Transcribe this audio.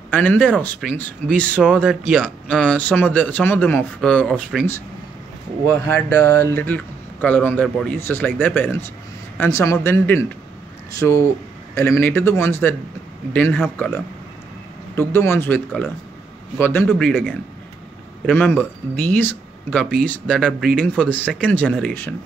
And in their offsprings, we saw that, yeah, some of them offsprings had a little color on their bodies, just like their parents, and some of them didn't. So eliminated the ones that didn't have color, took the ones with color, got them to breed again. Remember, these guppies that are breeding for the second generation